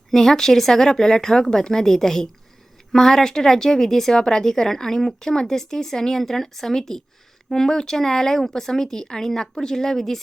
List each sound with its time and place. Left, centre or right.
0.1 s a woman's voice: centre